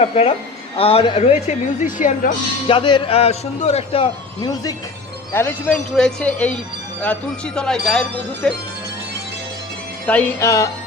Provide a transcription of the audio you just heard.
আপনারা। আর রয়েছে মিউজিশিয়ানরা, যাদের সুন্দর একটা মিউজিক অ্যারেঞ্জমেন্ট রয়েছে এই তুলসীতলায় গায়ের মধুতে। তাই।